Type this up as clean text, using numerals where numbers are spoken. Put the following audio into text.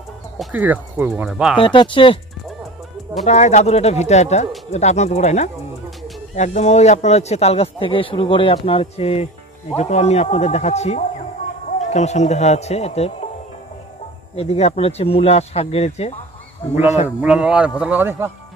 ও কি করবো মানে বা। তো এটা হচ্ছে গোটায় দাদুর এটা ভিটা, এটা এটা আপনার গোটায় না? একদম ওই আপনার হচ্ছে তাল গাছ থেকে শুরু করে আপনার হচ্ছে যত আমি আপনাদের দেখাচ্ছি, কেমন সামনে দেখা যাচ্ছে এটা। এদিকে আপনার হচ্ছে মূলা শাক গেড়েছে। মূলা মূলা।